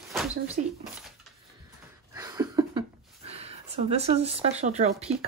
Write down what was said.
There's a receipt. So this is a special drill.